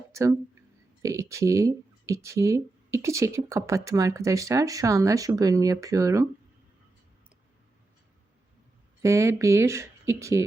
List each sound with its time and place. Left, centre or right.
0.1 s speech: centre
9.0 s speech: centre